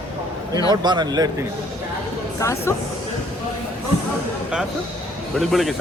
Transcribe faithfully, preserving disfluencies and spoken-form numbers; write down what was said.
ನೀನು ನೋಡ್ ಬಾ, ನಾನು ಇಲ್ಲೇ ಇರ್ತೀನಿ. ಕಾಸು? ಕಾಸು ಬೆಳಿಗ್ಗೆ ಬೆಳಿಗ್ಗೆ.